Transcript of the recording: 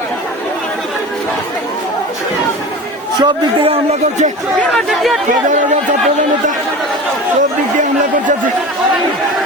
সব দিক থেকে হামলা করছে, হাজার হাজার ছাত্র জনতা সব দিক দিয়ে হামলা করছে।